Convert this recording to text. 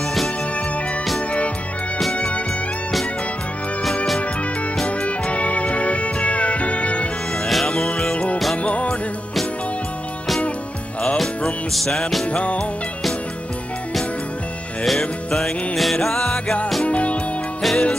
Amarillo by morning, up from San Antonio. Everything that I got is